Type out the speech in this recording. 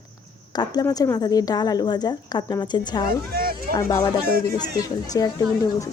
কাতলা মাছের মাথা দিয়ে ডাল, আলু ভাজা, কাতলা মাছের ঝাল। আর বাবা দেখো এদিকে special chair table নিয়ে বসে।